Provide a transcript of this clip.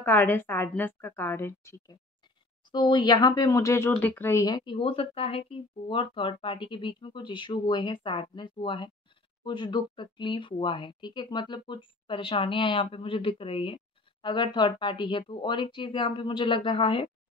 Card है, sadness का card है, ठीक है। तो यहाँ पे मुझे जो दिख रही है कि हो सकता है कि वो और थर्ड पार्टी के बीच में कुछ इशू हुए हैं, सैडनेस हुआ है, कुछ दुख तकलीफ हुआ है, ठीक है, मतलब कुछ परेशानियाँ यहाँ पे मुझे दिख रही है अगर थर्ड पार्टी है तो। और एक चीज़ यहाँ पे मुझे लग रहा है।